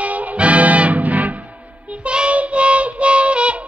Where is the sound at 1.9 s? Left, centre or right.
Right.